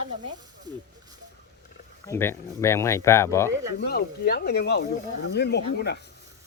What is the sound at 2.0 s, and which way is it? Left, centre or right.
Speech, centre.